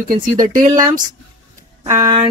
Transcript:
You can see the tail lamps, and